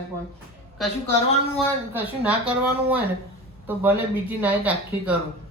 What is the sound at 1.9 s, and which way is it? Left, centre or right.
Speech, centre.